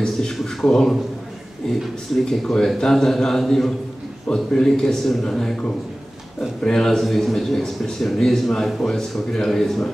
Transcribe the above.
Školu i slike koje je tada radio otprilike su na nekom prelazu između ekspresionizma i poetskog realizma.